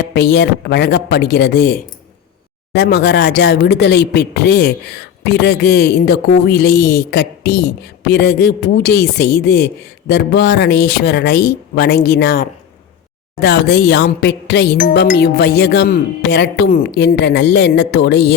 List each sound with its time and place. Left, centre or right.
0.1 s speech: left